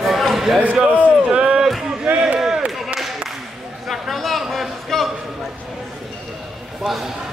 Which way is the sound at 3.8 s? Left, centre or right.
Centre.